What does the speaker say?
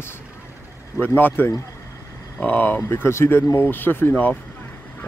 With nothing, because he didn't move swift enough.